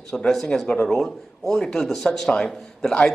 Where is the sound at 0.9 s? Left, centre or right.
Centre.